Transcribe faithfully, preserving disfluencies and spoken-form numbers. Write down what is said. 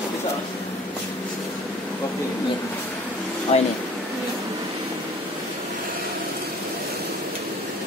Bisa, Mas. Kopi. Iya. Oh ini.